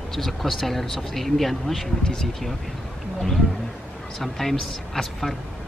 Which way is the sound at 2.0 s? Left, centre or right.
Centre.